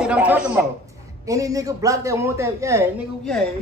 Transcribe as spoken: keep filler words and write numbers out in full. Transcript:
I'm talking about. Any nigga block that want that, yeah, nigga, yeah.